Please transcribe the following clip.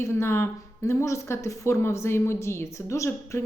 Не можу сказати, форма взаємодії. Це дуже